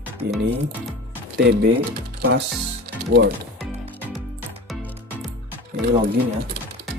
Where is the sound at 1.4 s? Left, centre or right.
Right.